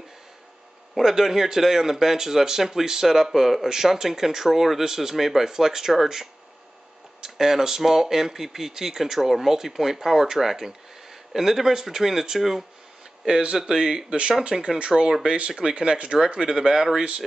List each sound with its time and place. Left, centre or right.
1.0 s speech: centre
13.2 s speech: centre
14.5 s speech: centre
14.9 s speech: centre
15.2 s speech: right